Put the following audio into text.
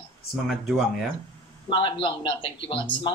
Semangat juang ya. Semangat juang, benar, thank you banget. Semangat.